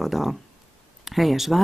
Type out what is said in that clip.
A helyes.